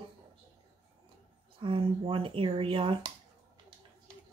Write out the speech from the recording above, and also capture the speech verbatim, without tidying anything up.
On one area.